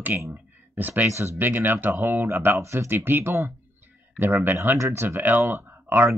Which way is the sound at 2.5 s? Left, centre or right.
Right.